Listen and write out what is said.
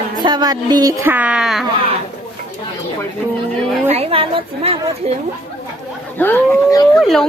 สวัสดีค่ะ ไหนว่ารถสิมาบ่ถึง โอ้ยหลง